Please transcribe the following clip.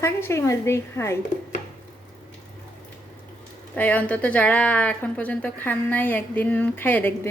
থাকে সেই মাছ দিয়েই খাই। তাই অন্তত যারা এখন পর্যন্ত খান নাই একদিন খাইয়ে দেখবেন।